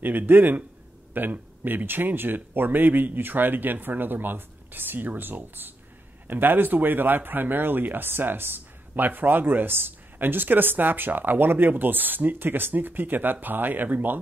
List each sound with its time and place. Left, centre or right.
0.0 s a man's voice: right